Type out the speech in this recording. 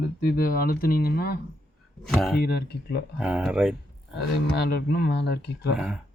அடுத்து இது அழுத்துனீங்கன்னா கீழே இறக்கிக்கலாம். ரைட். அதே மேலே இருக்கணும், மேலே இறக்கிக்கலாம்.